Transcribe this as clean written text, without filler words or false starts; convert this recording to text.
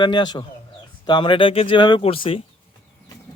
নিয়ে আসো। তো আমরা এটাকে যেভাবে করছি।